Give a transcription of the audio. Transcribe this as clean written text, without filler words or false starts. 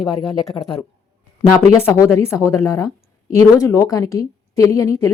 వారిగా లెక్క కడతారు. నా ప్రియ సహోదరి సహోదరులారా, ఈరోజు లోకానికి తెలియని.